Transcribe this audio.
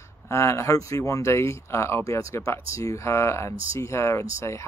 And hopefully one day I'll be able to go back to her and see her and say